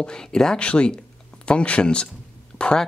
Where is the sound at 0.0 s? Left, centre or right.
Centre.